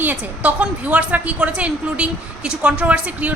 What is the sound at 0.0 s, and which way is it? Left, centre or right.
A woman's voice, right.